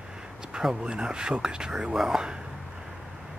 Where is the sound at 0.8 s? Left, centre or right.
Right.